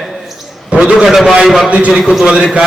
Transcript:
പൊതുകടമായി വർദ്ധിച്ചിരിക്കുന്നു. അതിന്.